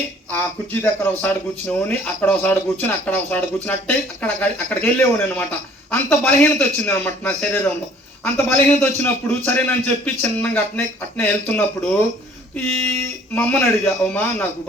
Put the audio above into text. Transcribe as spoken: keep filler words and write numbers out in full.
ఆ కుర్చీ దగ్గర ఒకసారి కూర్చునేవాడిని, అక్కడ ఒకసారి కూర్చుని, అక్కడ ఒకసారి కూర్చుని, అట్టే అక్కడ అక్కడికి వెళ్ళేవాడిని అనమాట. అంత బలహీనత వచ్చింది అనమాట నా శరీరంలో. అంత బలహీనత వచ్చినప్పుడు సరేనని చెప్పి చిన్నగా అట్నే అట్నే వెళ్తున్నప్పుడు ఈ మా అమ్మని అడిగా, ఓమా నాకు.